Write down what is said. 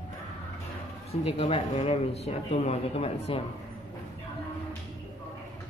Xin chào các bạn, ngày hôm nay mình sẽ tô màu cho các bạn xem.